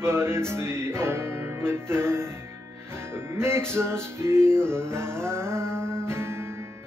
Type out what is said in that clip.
But it's the only thing that makes us feel alive.